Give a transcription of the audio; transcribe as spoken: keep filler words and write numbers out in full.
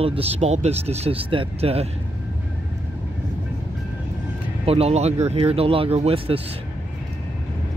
Of the small businesses that uh, are no longer here, no longer with us.